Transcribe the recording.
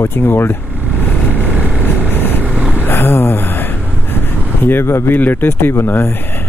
Watching world. हाँ, ये अभी लेटेस्ट ही बना है।